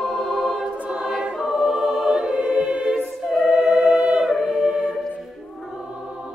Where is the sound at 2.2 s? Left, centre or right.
Right.